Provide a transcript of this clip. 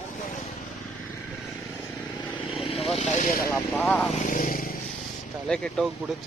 ಕಾಯ್ದಲ್ಲಪ್ಪ, ತಲೆ ಕೆಟ್ಟೋಗ್ಬಿಡುತ್ತೆ.